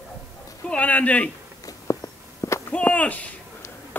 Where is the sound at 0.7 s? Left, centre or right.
Left.